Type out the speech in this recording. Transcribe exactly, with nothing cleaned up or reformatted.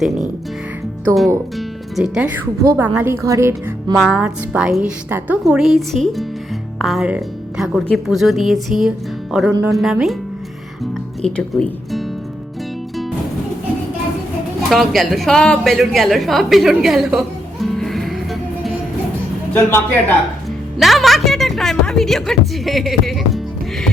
নেই। তো যেটা শুভ বাঙালি ঘরের মাছ পায়েস তা তো করেইছি, আর ঠাকুরকে পুজো দিয়েছি অরণ্যর নামে, এটুকুই। সব গেল, সব বেলুন গেল, সব বেলুন গেল। চল মাকে অ্যাটাক। না, মাকে অ্যাটাক নয়, মা ভিডিও করছে।